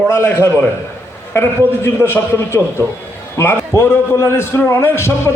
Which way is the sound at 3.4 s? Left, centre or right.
Left.